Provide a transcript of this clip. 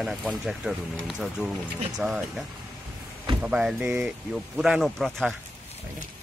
Contractor हुनुहुन्छ जो हुनुहुन्छ होइन, तपाईँहरूले यो पुरानो प्रथा होइन।